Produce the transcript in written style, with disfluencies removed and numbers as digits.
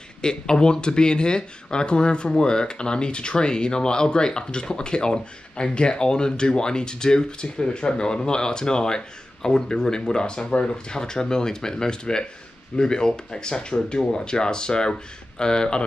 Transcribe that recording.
I want to be in here. When I come home from work and I need to train, I'm like, oh great, I can just put my kit on and get on and do what I need to do, particularly the treadmill. And a night like tonight, I wouldn't be running, would I? So I'm very lucky to have a treadmill. I need to make the most of it, lube it up, etc., do all that jazz. So I don't